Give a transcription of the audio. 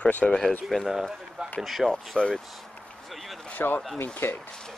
Chris over here's been shot, so it's... Shot, I mean kicked.